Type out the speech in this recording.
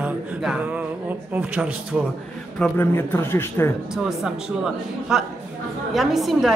Da. Ovčarstvo, problem je tržište. To sam čula. Pa, ja mislim da